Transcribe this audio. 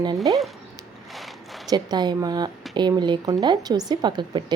చెత్త ఏమి లేకుండా చూసి పక్కకు పెట్టే.